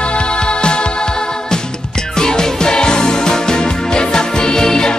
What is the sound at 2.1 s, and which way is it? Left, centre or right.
Music, centre.